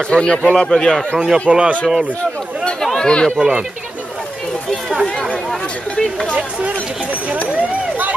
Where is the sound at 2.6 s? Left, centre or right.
Left.